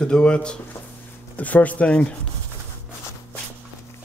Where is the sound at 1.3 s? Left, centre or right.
Left.